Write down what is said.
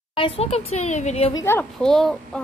Guys, welcome to a new video. We got a pool.